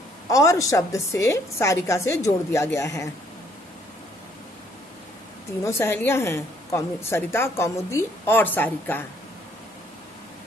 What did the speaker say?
और शब्द से सारिका से जोड़ दिया गया है। तीनों सहेलियां हैं, सरिता, कौमुदी और सारिका।